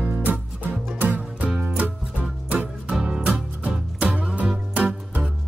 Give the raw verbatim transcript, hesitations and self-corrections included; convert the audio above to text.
(no speech)